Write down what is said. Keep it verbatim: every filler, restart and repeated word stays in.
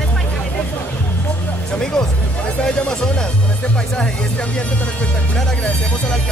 Mis amigos, con esta bella Amazonas, con este paisaje y este ambiente tan espectacular, agradecemos a la alcaldía.